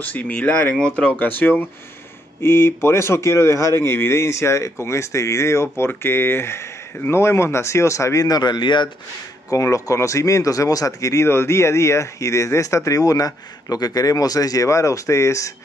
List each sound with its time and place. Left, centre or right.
0.0 s speech: left
9.5 s speech: left